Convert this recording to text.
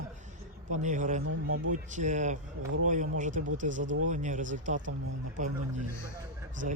Пане Ігоре, ну, мабуть, грою можете бути задоволені, результатом, напевно, ні. Взагалі.